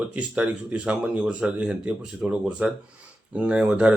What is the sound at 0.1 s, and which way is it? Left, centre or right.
Speech, centre.